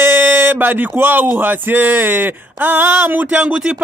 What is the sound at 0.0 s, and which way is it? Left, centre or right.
Speech, right.